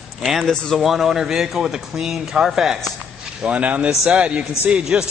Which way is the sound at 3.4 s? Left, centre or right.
Right.